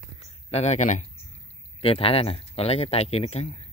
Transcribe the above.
Đây đây cái này. Kia thả ra nè, còn lấy cái tay kia nó cắn.